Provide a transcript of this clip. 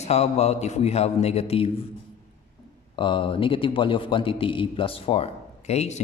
How about if we have negative value of quantity E plus 4? Okay, so